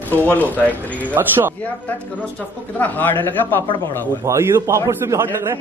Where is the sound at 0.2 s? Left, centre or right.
Left.